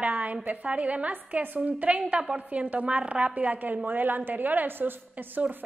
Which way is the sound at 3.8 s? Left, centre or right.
Right.